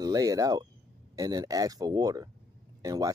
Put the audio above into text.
Lay it out and then ask for water and watch.